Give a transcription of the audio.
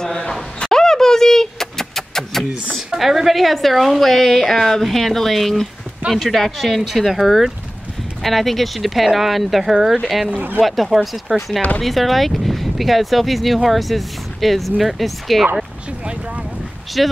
Come on, Bosie. Jeez. Everybody has their own way of handling introduction to the herd. And I think it should depend on the herd and what the horse's personalities are like, because Sophie's new horse is scared. She doesn't like drama. She doesn't.